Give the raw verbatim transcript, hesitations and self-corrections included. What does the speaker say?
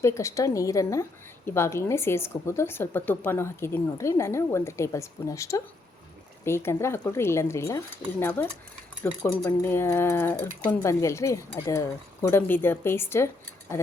ಬೇಕಷ್ಟು ನೀರನ್ನು ಇವಾಗಲೇ ಸೇರಿಸ್ಕೋಬೋದು. ಸ್ವಲ್ಪ ತುಪ್ಪನೂ ಹಾಕಿದ್ದೀನಿ ನೋಡಿರಿ ನಾನು, ಒಂದು ಟೇಬಲ್ ಸ್ಪೂನಷ್ಟು. ಬೇಕಂದ್ರೆ ಹಾಕ್ಕೊಳ್ರಿ, ಇಲ್ಲಂದ್ರೆ ಇಲ್ಲ. ಈಗ ನಾವು ರುಬ್ಕೊಂಡು ಬಂದು ರುಬ್ಕೊಂಡು ಬಂದ್ವಲ್ರಿ ಅದು ಗೋಡಂಬಿದ ಪೇಸ್ಟ್.